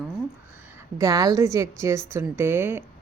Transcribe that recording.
Gallery check చేస్తుంటే.